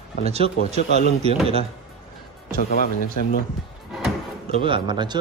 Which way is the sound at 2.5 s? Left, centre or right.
Left.